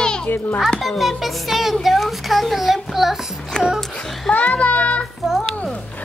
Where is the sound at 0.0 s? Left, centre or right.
Centre.